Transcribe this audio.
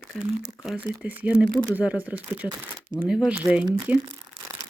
Ну, показуйтесь. Я не буду зараз розпочати. Вони важенькі.